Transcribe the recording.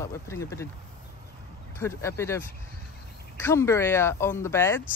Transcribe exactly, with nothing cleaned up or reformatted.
We're putting a bit of put a bit of Cumbria on the beds.